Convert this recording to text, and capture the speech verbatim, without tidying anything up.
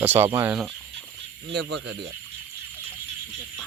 กระสอบมาแล้วเนาะ เรียกว่ากระเดือด